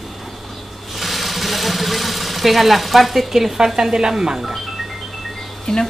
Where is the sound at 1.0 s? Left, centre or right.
Centre.